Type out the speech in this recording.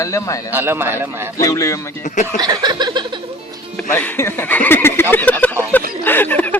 เริ่มใหม่เลย อ่ะเริ่มใหม่เริ่มใหม่ ลืมเมื่อกี้ ไม่ 9 0 2